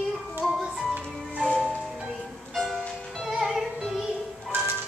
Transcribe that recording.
Was here it brings there be.